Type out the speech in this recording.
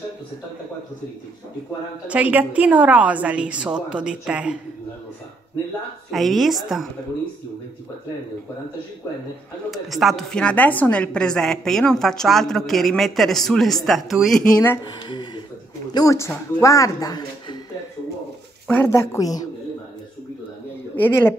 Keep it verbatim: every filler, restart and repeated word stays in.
C'è il gattino rosa lì sotto di te. Hai visto? È stato fino adesso nel presepe. Io non faccio altro che rimettere sulle statuine. Lucio, guarda. Guarda qui. Vedi le